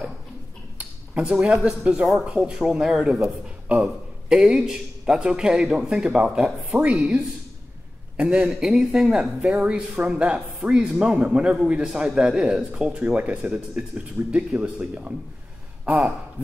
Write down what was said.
And so we have this bizarre cultural narrative of age, that's okay, don't think about that, freeze, and then anything that varies from that freeze moment, whenever we decide that is, culturally, like I said, it's ridiculously young.